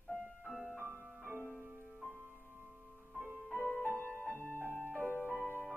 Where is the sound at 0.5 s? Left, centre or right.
Centre.